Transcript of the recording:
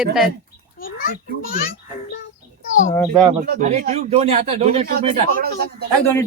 येत आहेत. हा, बघतो. अरे ट्यूब दोन्ही आता, दोन्ही ट्यूब टाक दोन्ही.